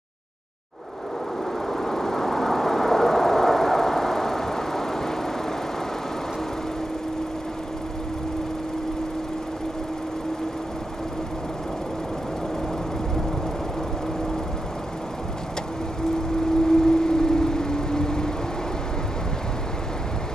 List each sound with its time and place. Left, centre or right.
1.7 s vehicle: centre
16.3 s vehicle: left